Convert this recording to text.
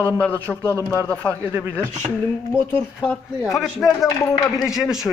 Alımlarda, çoklu alımlarda fark edebilir. Şimdi motor farklı yani. Fakat nereden bulunabileceğini söyle.